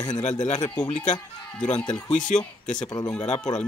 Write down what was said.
General de la República durante el juicio, que se prolongará por al